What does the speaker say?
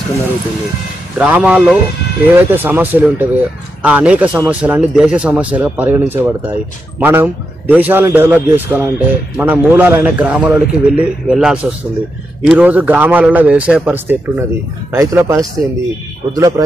జరుగుతుంది. గ్రామాల్లో ఏవైతే సమస్యలు ఉంటాయో ఆ అనేక సమస్యలన్నీ దేశ సమస్యలుగా పరిగణించబడతాయి. మనం దేశాలను డెవలప్ చేసుకోవాలంటే మన మూలాలైన గ్రామాలకి వెళ్ళాల్సి వస్తుంది. ఈరోజు గ్రామాలలో వ్యవసాయ పరిస్థితి ఎట్లున్నది, రైతుల పరిస్థితి ఏంది, వృద్ధుల.